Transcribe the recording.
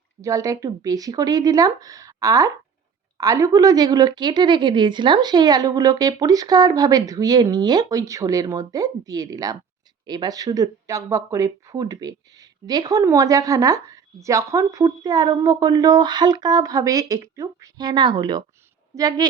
জলটা একটু বেশি করেই দিলাম। আর আলুগুলো যেগুলো কেটে রেখে দিয়েছিলাম সেই আলুগুলোকে পরিষ্কারভাবে ধুয়ে নিয়ে ওই ঝোলের মধ্যে দিয়ে দিলাম। এবার শুধু টকবক করে ফুটবে। দেখুন মজাখানা, যখন ফুটতে আরম্ভ করলো হালকাভাবে একটু ফেনা হলো। যাকে।